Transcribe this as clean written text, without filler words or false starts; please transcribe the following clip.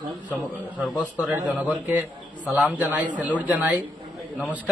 সর্বস্তরের জনগণকে সালাম জানাই, স্যালুট জানাই, নমস্কার।